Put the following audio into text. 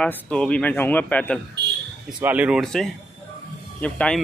तो अभी मैं जाऊँगा पैदल इस वाले रोड से, जब टाइम।